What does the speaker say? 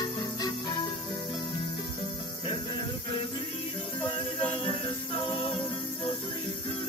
En el perdido bailan estando.